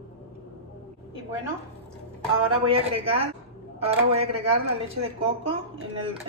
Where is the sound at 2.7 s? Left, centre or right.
Centre.